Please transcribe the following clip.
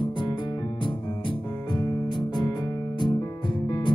(no speech)